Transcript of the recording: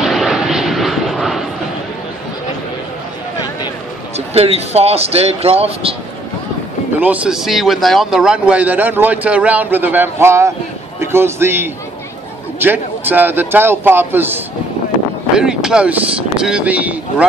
It's a very fast aircraft. You'll also see when they're on the runway, they don't loiter around with the Vampire because the jet, the tailpipe is very close to the runway.